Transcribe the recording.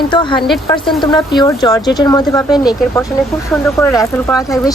কিন্তু 100% তোমরা পিওর জর্জেটের মধ্যে পাবে। নেকের পশনে খুব সুন্দর করে র্যাফেল করা থাকবে।